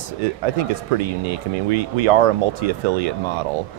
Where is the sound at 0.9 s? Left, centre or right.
Right.